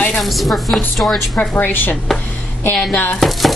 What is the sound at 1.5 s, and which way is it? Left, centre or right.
Speech, left.